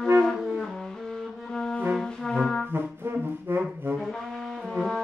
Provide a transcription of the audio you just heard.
(no speech)